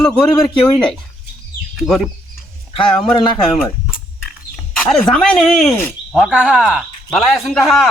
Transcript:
গরিবের কেউই নাই, গরিব খায় আমার না খায় আমার। আরে জামাই নেই। হ কাহা, ভালো আছেন কাহা?